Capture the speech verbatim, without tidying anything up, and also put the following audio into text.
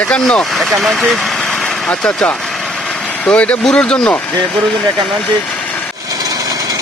একান্ন। একান্ন ইঞ্চি। আচ্ছা আচ্ছা, তো এটা বুড়োর জন্য? যে গরুর জন্য একান্ন ইঞ্চি।